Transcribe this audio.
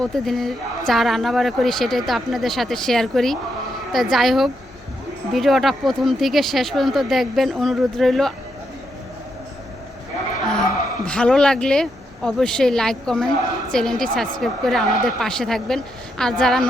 প্রতিদিনের যা রান্নাবাড়া করি সেটাই তো আপনাদের সাথে শেয়ার করি। তা যাই হোক, ভিডিওটা প্রথম থেকে শেষ পর্যন্ত দেখবেন, অনুরোধ রইল। আর ভালো লাগলে অবশ্যই লাইক, কমেন্ট, চ্যানেলটি সাবস্ক্রাইব করে আমাদের পাশে থাকবেন। আর যারা